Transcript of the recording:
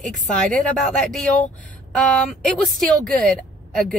Excited about that deal. It was still good, a good